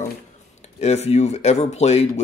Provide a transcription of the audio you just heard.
If you've ever played with